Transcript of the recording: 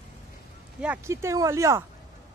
E aqui tem um ali, ó.